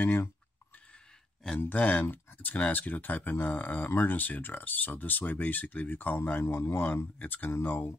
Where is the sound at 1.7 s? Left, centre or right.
Left.